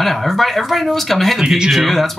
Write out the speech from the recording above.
I know. Everybody knows what's coming. Hey, the Pikachu. That's